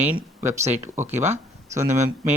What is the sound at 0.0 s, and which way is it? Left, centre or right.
Speech, centre.